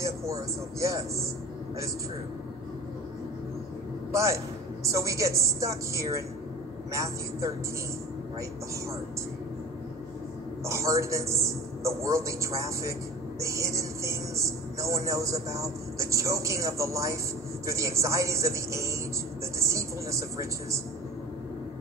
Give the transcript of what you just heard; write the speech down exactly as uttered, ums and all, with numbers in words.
For ourselves. Yes, that is true. But, so we get stuck here in Matthew thirteen, right? The heart. The hardness, the worldly traffic, the hidden things no one knows about, the choking of the life through the anxieties of the age, the deceitfulness of riches.